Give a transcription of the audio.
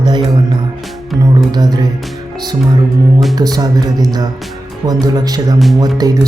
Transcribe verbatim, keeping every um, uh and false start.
ಆದಾಯವನ್ನು ನೋಡುವುದಾದರೆ ಸುಮಾರು ಮೂವತ್ತು ಸಾವಿರದಿಂದ ಒಂದು ಲಕ್ಷದ ಮೂವತ್ತೈದು.